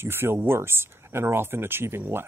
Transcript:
You feel worse and are often achieving less.